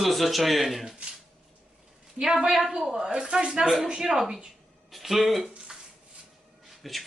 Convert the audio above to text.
Za zaczajenie. Ja, bo ja tu, ktoś z nas musi robić. To... Ja ci.